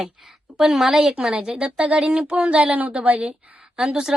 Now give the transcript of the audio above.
पण मला एक म्हणायचं, दत्ता गाडींनी पळून जायला नव्हतं पाहिजे. आणि दुसरं.